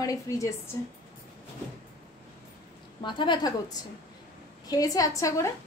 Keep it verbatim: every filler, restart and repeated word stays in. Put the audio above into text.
এই ফ্রিজ এসছে, মাথা ব্যথা করছে, খেয়েছে আচ্ছা করে।